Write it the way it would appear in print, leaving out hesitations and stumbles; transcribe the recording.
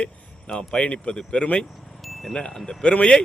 நாம் பயணிப்பது பெருமை. என்ன அந்த பெருமையை.